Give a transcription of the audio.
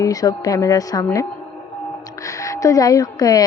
সব ক্যামেরার সামনে। তো যাই হোক।